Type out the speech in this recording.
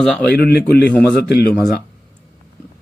വൈലുല്ലിക്കുല്ലി ഹുമസത്തിൽ ലുമസ.